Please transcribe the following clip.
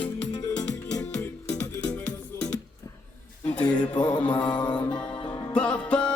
Dépendant. Papa.